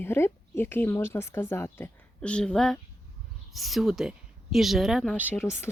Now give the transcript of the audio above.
Гриб, який, можна сказати, живе всюди і жере наші рослини.